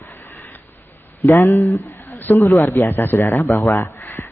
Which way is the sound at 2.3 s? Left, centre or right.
Left.